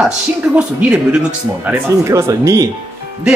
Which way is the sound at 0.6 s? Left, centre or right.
Right.